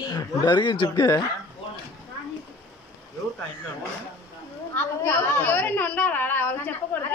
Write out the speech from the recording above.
डर गई चुपके। ఎవరైనా ఉండారా? వాళ్ళు చెప్పకూడదు.